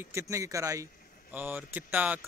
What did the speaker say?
कितने की कराई और कितना।